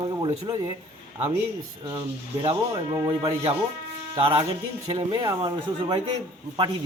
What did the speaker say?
আমাকে বলেছিল যে আমি বেরাবো এবং ওই বাড়ি যাব, তার আগের দিন ছেলে মেয়ে আমার শ্বশুর বাড়িতে পাঠিয়ে।